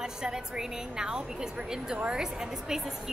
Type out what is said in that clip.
Much that it's raining now because we're indoors and this place is huge.